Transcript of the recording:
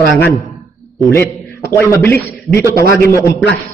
Larangan. Ulit, ako ay mabilis, dito tawagin mo akong Flash.